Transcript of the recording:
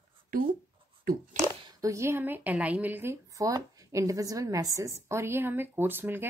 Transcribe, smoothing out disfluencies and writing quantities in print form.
2 2। ठीक, तो ये हमें LI मिल गई for indivisible masses और ये हमें कोड्स मिल गए।